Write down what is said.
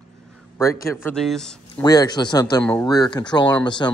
Brake kit for these. We actually sent them a rear control arm assembly.